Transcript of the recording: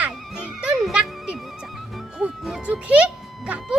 এই তো নাকটি বোচা, হুতনো চোখে।